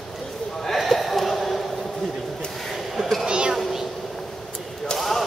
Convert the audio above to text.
没有。